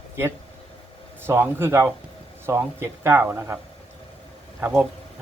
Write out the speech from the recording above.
72คือเก่า279นะครับ ถ้าบ่